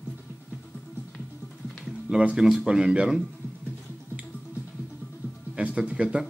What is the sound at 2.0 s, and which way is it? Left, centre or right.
Speech, centre.